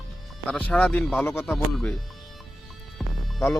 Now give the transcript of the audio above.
তারা সারাদিন ভালো কথা বলবে, ভালো।